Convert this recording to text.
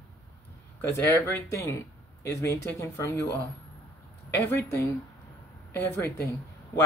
Because everything is being taken from you all. Everything, everything.